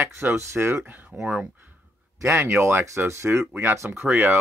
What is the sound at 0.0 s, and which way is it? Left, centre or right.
Speech, right.